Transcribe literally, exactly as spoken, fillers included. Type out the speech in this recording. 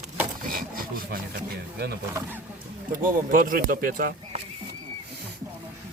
Kurwa, nie trafiłem. Leno podrzuć. To głową. Podrzuć do pieca.